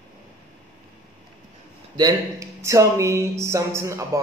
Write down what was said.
Then tell me something about.